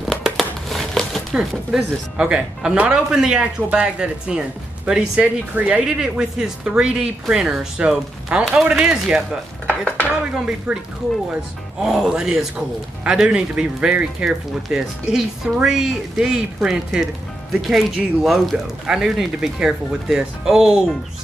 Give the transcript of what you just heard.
What is this? Okay, I've not opened the actual bag that it's in, but he said he created it with his 3D printer, so I don't know what it is yet, but it's probably going to be pretty cool as... Oh, that is cool. I do need to be very careful with this. He 3D printed the KG logo. I do need to be careful with this. Oh,